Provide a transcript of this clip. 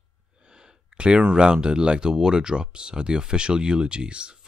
Clear and rounded like the water drops are the official eulogies.